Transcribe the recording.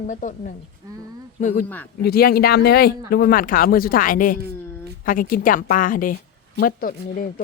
เบิดต้นหนึ่ง มื้อกูอยู่เถียงอีดำเด้เฮ้ย ลงไปมัดข้าวมื้อสุดท้ายเด้ พากันกินจ้ำปลาเด้ เมิดต้นนี่เด้